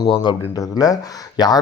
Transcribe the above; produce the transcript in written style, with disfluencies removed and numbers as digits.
வாங்குவாங்க அப்படின்றதுல யார்.